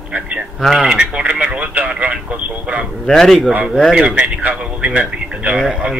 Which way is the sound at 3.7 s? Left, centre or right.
Centre.